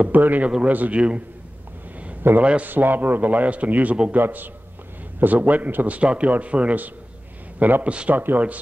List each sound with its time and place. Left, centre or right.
0.0 s a man's voice: right
2.4 s speech: right
2.7 s a man's voice: right